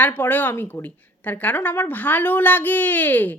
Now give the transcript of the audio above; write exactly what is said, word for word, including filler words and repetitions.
তারপরেও আমি করি, তার কারণ আমার ভালো লাগে।